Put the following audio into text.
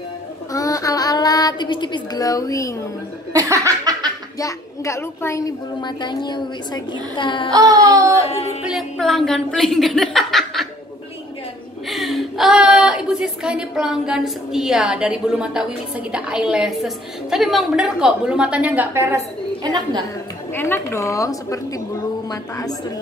Ala-ala tipis-tipis glowing. Ya, nggak lupa ini bulu matanya Wiwi Sagita. Oh, ini pelanggan. Ibu Siska ini pelanggan setia dari bulu mata Wiwi Sagita Eyelashes. Tapi memang bener kok bulu matanya nggak peres. Enak nggak? Enak dong, seperti bulu mata asli.